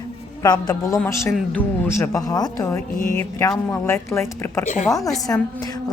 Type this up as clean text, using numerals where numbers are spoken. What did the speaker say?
Правда, було машин дуже багато і прямо ледь-ледь припаркувалася.